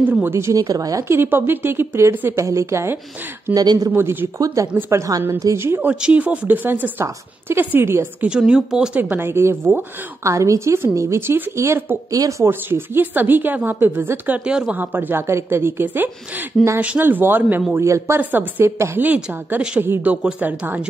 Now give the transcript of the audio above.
मोदी जी ने करवाया कि रिपब्लिक डे की परेड से पहले क्या है, नरेंद्र मोदी जी खुद, that means प्रधानमंत्री जी, और chief of defence staff, ठीक है, CDS की जो न्यू पोस्ट एक बनाई गई है वो, army chief, navy chief, air force chief, ये सभी क्या है वहां पे विजिट करते हैं और वहां पर जाकर एक तरीके से national war memorial पर सबसे पहले जाकर शहीदों को श्रद्धांजलि।